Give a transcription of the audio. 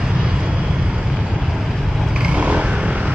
(no speech)